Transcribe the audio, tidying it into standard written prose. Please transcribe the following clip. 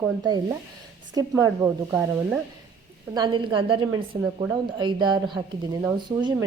ಅಂತ ಇಲ್ಲ, ಸ್ಕಿಪ್ ಮಾಡ್ಬೋದು ಖಾರವನ್ನು. ನಾನಿಲ್ಲಿ ಗಾಂಧಾರಿ ಮೆಣಸನ್ನು ಕೂಡ ಒಂದು 5-6 ಹಾಕಿದ್ದೀನಿ. ನಾವು ಸೂಜಿ.